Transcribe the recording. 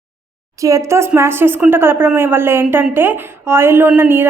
చేత్తో స్మాష్ చేసుకుంటూ కలపడం వల్ల ఏంటంటే ఆయిల్లో ఉన్న నీరు.